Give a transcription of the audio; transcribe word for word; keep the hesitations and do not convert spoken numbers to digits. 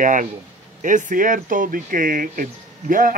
Algo. Es cierto de que eh, ya.